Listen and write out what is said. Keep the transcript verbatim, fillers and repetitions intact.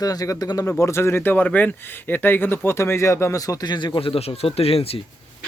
সেক্ষেত্রে কিন্তু আপনি বড় সাইজে নিতে পারবেন। এটাই কিন্তু প্রথমেই যে আপনার ছত্রিশ ইঞ্চি করছে দর্শক, ছত্রিশ ইঞ্চি।